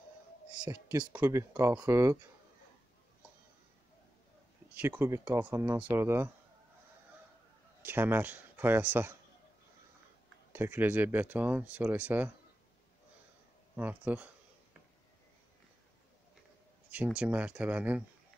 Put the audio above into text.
8 kubik qalxıb. 2 kubik qalxandan sonra da kəmər, payasa töküləcək beton. Sonra isə artıq ikinci mərtəbənin.